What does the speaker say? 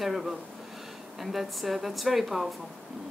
Terrible. And that's very powerful.